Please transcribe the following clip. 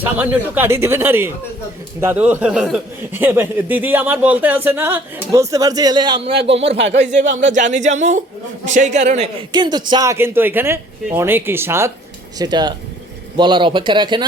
সামান্য একটু কাটিয়ে দিবেন আরে দাদু, দিদি আমার বলতে আছে না, বুঝতে পারছি এলে আমরা গোমর ফাঁক হয়ে যাবে, আমরা জানি যামু সেই কারণে। কিন্তু চা কিন্তু এখানে অনেকই স্বাদ, সেটা বলার অপেক্ষা রাখে না।